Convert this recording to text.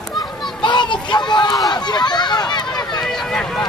¡Vamos, Kiamba!